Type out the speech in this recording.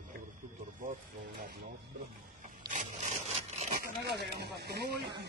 Soprattutto il vostro, non è il nostro. Questa è una cosa che abbiamo fatto noi.